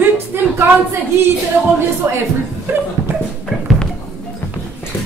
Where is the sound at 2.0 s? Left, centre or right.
Right.